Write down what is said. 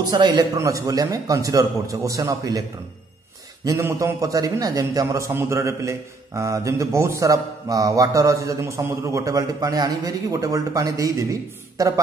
ବହୁତ ସାରା ଇଲେକ୍ଟ୍ରନ୍ ଅଛି ବୋଲି ଆମେ କନସିଡର କରୁଛେ, ocean of electron. ଯେମିତି ମୁଁ ତୁମକୁ ପଚାରିବି ନା, ଯେମିତି ଆମର ସମୁଦ୍ରରେ ପିଲେ ଯେମିତି ବହୁତ ସାରା ୱାଟର ଅଛି, ଯଦି ମୁଁ ସମୁଦ୍ରରୁ ଗୋଟେ ବାଲ୍ଟି ପାଣି ଆଣିବି କି ଗୋଟେ ବାଲ୍ଟି ପାଣି ଦେଇଦେବି, ତାର।